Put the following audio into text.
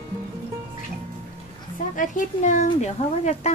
สักอาทิตย์หนึ่งเดี๋ยวเขาก็จะตั้ง